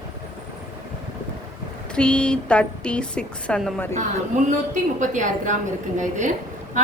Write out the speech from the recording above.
336 அந்த மாதிரி. 336 கிராம் இருக்குங்க இது.